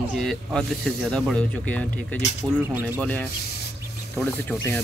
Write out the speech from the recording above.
ये आधे से ज़्यादा बड़े हो चुके हैं, ठीक है जी, फुल होने वाले हैं, थोड़े से छोटे हैं।